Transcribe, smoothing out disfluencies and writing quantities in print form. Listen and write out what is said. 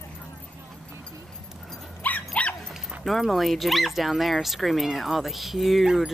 Normally, Jimmy's down there screaming at all the huge